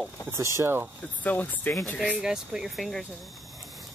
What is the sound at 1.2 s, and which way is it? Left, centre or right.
Speech, left.